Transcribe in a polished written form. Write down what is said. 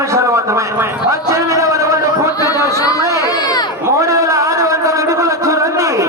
నిమిషాలు మాత్రమే. 18వ రౌండ్ పూర్తి చేసుకున్నాయి. 3600 అడుగుల దూరాన్ని.